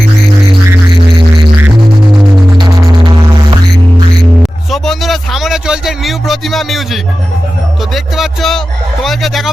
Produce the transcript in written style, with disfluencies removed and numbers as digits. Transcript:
So বন্ধুরা, সামনে চলছে নিউ প্রতিমা মিউজিক। তো দেখতে পাচ্ছ, তোমাদেরকে দেখাবো।